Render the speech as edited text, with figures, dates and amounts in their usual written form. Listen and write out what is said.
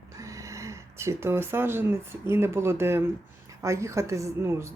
чи то саджанець, і не було де. А їхати, ну,